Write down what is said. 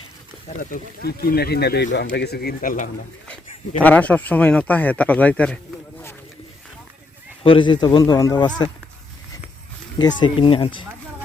তারা তো কি কিনা টিনা রইলো, আমরা কিছু কিনতে পারলাম না। তারা সবসময় নতা হে, তারা যাইতারে পরিচিত বন্ধু বান্ধব আছে, গেছে কিনে আনছে।